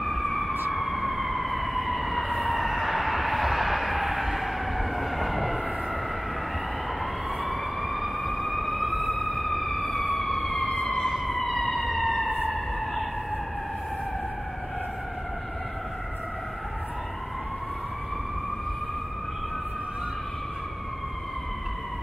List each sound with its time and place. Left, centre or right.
0.0 s emergency vehicle: centre
0.7 s fire engine: centre
7.0 s vehicle: centre
9.3 s music: centre
10.1 s emergency vehicle: centre